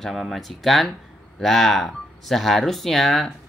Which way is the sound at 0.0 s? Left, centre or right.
Centre.